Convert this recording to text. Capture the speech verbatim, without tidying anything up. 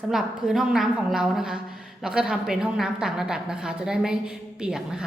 สำหรับพื้นห้องน้ำของเรานะคะ เราก็ทำเป็นห้องน้ำต่างระดับนะคะ จะได้ไม่เปียกนะคะ